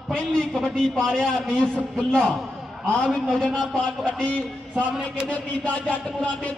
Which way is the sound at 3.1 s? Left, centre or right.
Centre.